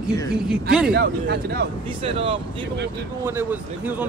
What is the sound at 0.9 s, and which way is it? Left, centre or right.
Speech, right.